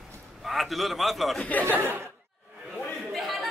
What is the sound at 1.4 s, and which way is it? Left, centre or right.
Speech, left.